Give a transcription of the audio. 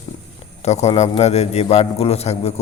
তখন আপনাদের যে বাটগুলো থাকবে।